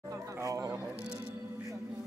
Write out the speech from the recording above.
好好好。